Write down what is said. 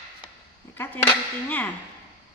Cắt cho em tí tí nha.